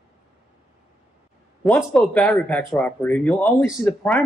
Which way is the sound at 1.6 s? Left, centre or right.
Centre.